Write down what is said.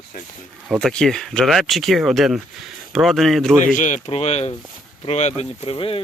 Отакі жеребчики, один проданий, другий. Вже проведені прививки.